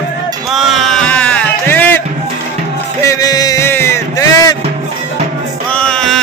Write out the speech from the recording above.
Mahadev Dev.